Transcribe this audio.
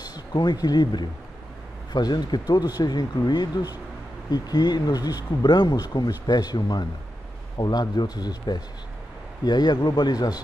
Com equilíbrio, fazendo que todos sejam incluídos e que nos descubramos como espécie humana, ao lado de outras espécies. E aí a globalização.